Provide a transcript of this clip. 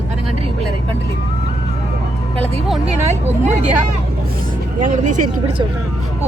അനങ്ങാണ്ടിരിക്കും പിള്ളേരെ കണ്ടില്ലേ? വെള്ളത്തിൽ ഫോൺ വീണാൽ ഒന്നുമില്ല. ഞങ്ങൾ നീ ശരിക്കും പിടിച്ചോട്ടാ.